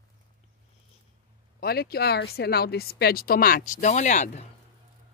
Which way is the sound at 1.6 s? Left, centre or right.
Left.